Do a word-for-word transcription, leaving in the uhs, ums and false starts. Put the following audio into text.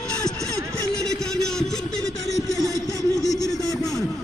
Check करने में कामयाब, जितनी भी तारीफ किया जाए कम होगी के तौर पर।